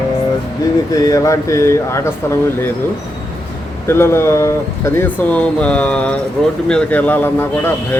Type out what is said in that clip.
దీనికి ఎలాంటి ఆట స్థలం లేదు. పిల్లలు కనీసం రోడ్డు మీదకి వెళ్ళాలన్నా కూడా భయం.